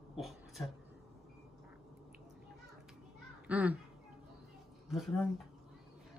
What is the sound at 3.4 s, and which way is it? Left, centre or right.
Speech, centre.